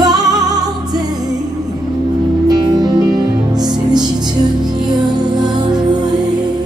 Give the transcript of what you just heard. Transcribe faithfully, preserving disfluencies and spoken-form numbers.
All day since you took your love away.